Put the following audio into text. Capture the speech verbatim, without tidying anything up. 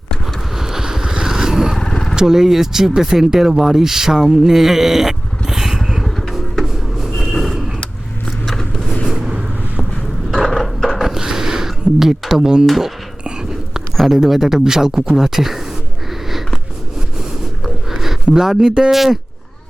চলেই এসছি পেশেন্টের বাড়ির সামনে। গেটটা বন্ধ। আর এদের বাড়িতে একটা বিশাল কুকুর আছে। ব্লাড নিতে।